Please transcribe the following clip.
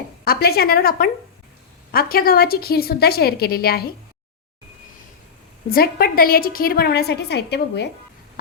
आपल्या चॅनलवर आपण अख्ख्या गव्हाची खीरसुद्धा शेअर केलेली आहे. झटपट दलियाची खीर बनवण्यासाठी साहित्य बघूयात.